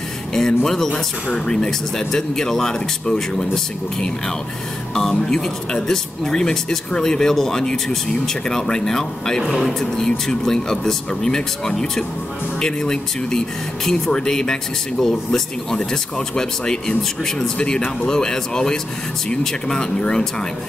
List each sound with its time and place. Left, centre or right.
0.3 s speech: centre